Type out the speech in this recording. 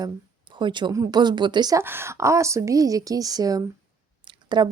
Хочу позбутися, а собі якісь треба.